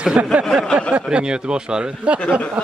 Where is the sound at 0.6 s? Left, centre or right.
Centre.